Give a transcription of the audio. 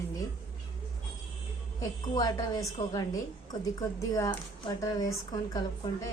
ఎక్కువ వాటర్ వేసుకోకండి, కొద్ది కొద్దిగా వాటర్ వేసుకొని కలుపుకుంటే.